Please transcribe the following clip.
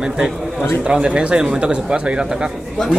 Concentrado en defensa y en el momento que se pueda salir a atacar.